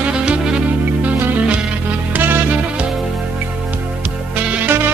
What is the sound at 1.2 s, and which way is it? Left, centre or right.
Music, right.